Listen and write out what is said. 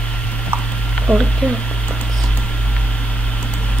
Kolik je vůbec?